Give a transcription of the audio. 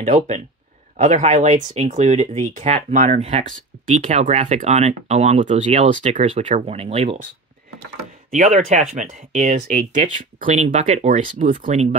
And open. Other highlights include the Cat ModernHex decal graphic on it, along with those yellow stickers, which are warning labels. The other attachment is a ditch cleaning bucket or a smooth cleaning bucket.